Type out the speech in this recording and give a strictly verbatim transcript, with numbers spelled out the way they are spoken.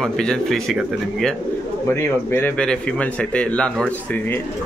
ಒಂದು Pigeon free ಸಿಗುತ್ತೆ ನಿಮಗೆ. ಬರೀ ಇವಾಗ ಬೇರೆ ಬೇರೆ ಫೀಮೇಲ್ಸ್ ಐತೆ, ಎಲ್ಲ ನೋಡಿಸ್ತೀನಿ.